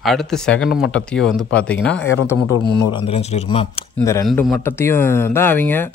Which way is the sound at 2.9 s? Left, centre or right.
Centre.